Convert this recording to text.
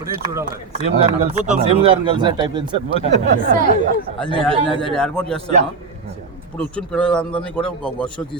CM గారిని కలిసినట్టు అయిపోయింది సార్. అది నేను ఏర్పాటు చేస్తాను. ఇప్పుడు వచ్చిన పిల్లలందరినీ కూడా ఒక బస్సులో.